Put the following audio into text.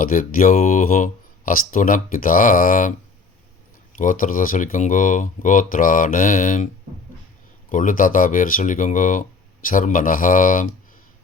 அதித்யௌஹ அஸ்து ந பிதா. கோத்திரத்தை சொல்லிக்கோங்கோ. கோத்ரான்னு கொள்ளு தாத்தா பேர் சொல்லிக்கோங்கோ. சர்மனஹா.